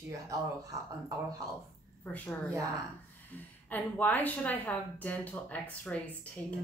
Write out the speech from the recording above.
To your oral health. For sure. Yeah. And why should I have dental x-rays taken?